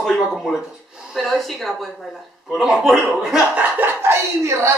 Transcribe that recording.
Iba con muletas. Pero hoy sí que la puedes bailar. Pues no me acuerdo. ¡Ay, mi.